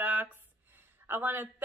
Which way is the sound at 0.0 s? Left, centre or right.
Right.